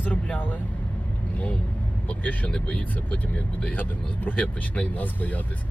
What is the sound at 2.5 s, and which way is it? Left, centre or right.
Speech, left.